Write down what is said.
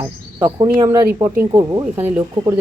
তখনই আমরা রিপোর্টিং করব। এখানে লক্ষ্য করে।